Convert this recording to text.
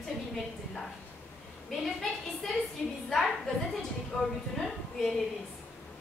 Yürütebilmelidirler. Belirtmek isteriz ki bizler gazetecilik örgütünün üyeleriyiz.